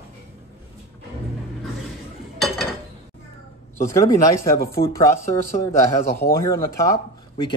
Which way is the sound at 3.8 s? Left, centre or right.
Centre.